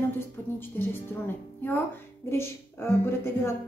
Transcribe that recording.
Jenom ty spodní 4 struny. Jo? Když budete dělat